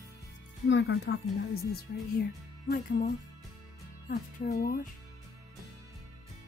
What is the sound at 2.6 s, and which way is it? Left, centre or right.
Speech, left.